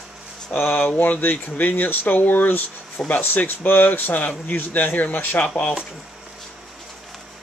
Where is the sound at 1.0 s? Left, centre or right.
Left.